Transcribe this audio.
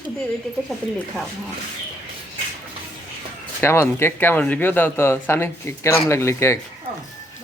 শুধু ওই কেকের সাথে লেখা। হ্যাঁ। কেমন কেক, কেমন রিভিউ দাও তো সানি, কেমন লাগলি কেক?